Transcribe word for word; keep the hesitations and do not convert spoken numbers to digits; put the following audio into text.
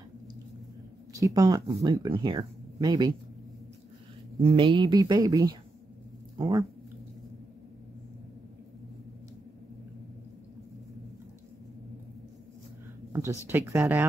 Keep on moving here. Maybe. Maybe, baby. Or I'll just take that out.